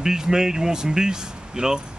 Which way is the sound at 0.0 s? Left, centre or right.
Centre.